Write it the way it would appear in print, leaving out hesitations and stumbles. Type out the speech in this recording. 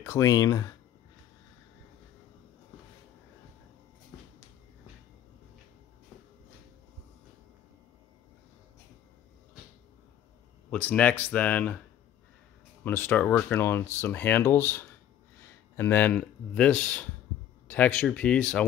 Clean. What's next then, I'm gonna start working on some handles, and then this texture piece, I